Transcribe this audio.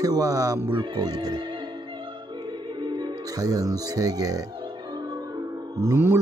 새와 물고기들, 자연 세계 눈물.